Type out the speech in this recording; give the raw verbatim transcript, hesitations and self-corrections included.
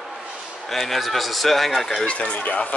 And there's a person sit. I think that guy was telling me to get off.